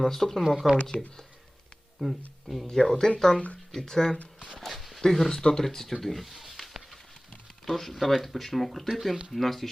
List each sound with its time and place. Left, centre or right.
0.0 s speech: centre
0.4 s speech: centre
2.0 s speech: centre
2.6 s speech: centre
4.2 s speech: left
4.7 s speech: centre